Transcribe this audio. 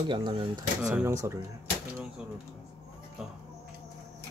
기억이 안 나면 다시 설명서를. 설명서를. 아.